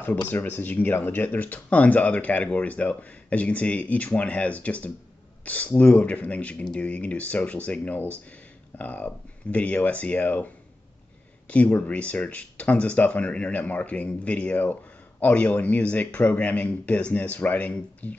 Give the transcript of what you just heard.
Profitable services you can get on Legiit. There's tons of other categories though. As you can see, each one has just a slew of different things you can do. You can do social signals, video SEO, keyword research, tons of stuff under internet marketing, video, audio and music, programming, business, writing.